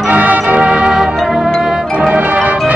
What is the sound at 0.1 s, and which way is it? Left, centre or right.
Music, right.